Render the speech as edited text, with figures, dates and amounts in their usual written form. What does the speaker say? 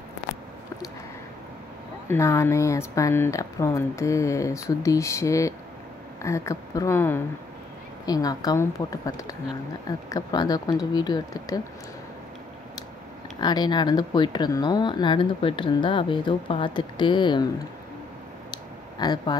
நான், என் ஹஸ்பண்ட், அப்புறம் வந்து சுதீஷு, அதுக்கப்புறம் எங்கள் அக்காவும் போட்டு பார்த்துட்டு இருந்தாங்க. அதுக்கப்புறம் அதை கொஞ்சம் வீடியோ எடுத்துகிட்டு அப்படியே நடந்து போயிட்டுருந்தோம். நடந்து போயிட்டுருந்தா அவள் ஏதோ பார்த்துட்டு அதை.